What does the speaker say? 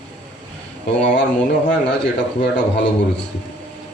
এবং আমার মনে হয় না যে এটা খুব একটা ভালো পরিস্থিতি।